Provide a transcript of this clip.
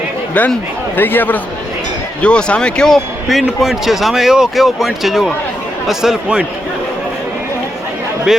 Done થઈ ગયા. પર જુઓ, સામે કેવો પિન પોઈન્ટ છે, સામે એવો કેવો પોઈન્ટ છે, જુઓ, અસલ પોઈન્ટ. બે.